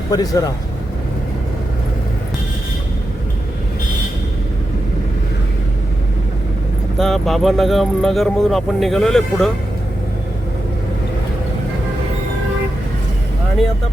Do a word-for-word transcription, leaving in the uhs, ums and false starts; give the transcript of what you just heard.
परिसर हा. आता बाबानगर नगरमधून आपण निघालेलो आहे पुढं आणि आता.